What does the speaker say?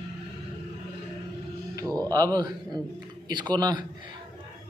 तो अब इसको ना।